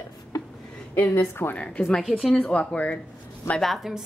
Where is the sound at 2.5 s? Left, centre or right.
Left.